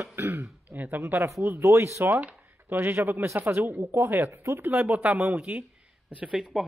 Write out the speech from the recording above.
Tá com um parafuso, dois só. Então a gente já vai começar a fazer o correto. Tudo que nós botar a mão aqui vai ser feito correto.